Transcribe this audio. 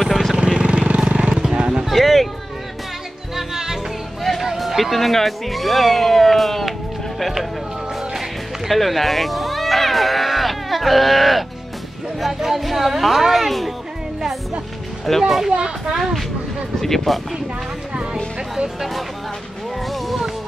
Kami sa community. Yay! Ito na nga sila! Hello, Nay. Hi! Hello po. Sige po.